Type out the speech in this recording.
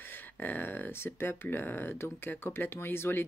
Ce peuple donc complètement isolé.